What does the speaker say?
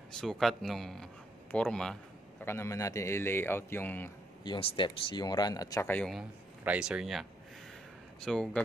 Sukat ng forma, saka naman natin i-layout yung steps, yung run at saka yung riser niya. So,